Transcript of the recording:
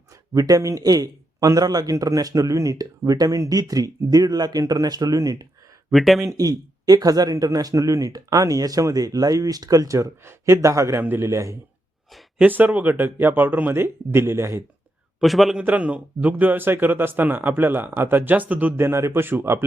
Vitamin A 15 lakh international unit, vitamin D3 1.5 lakh international unit, vitamin E 1000 international unit आणि याच्यामध्ये live east culture हे 10 gram दिलेले आहे. हे सर्व घटक या पावडरमध्ये दिलेले आहेत. पशुपालक मित्रांनो, दुग्ध व्यवसाय करत असताना आपल्याला आता जास्त दूध देणारे पशु आपल्या